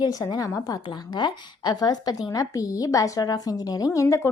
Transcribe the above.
Details வந்து நம்ம பார்க்கலாங்க. ஃபர்ஸ்ட் பார்த்தீங்கன்னா BE, bachelor of engineering. இந்த.